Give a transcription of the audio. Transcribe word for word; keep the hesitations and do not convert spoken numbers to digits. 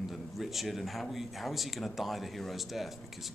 and Richard, and how we how is he gonna die the hero's death? Because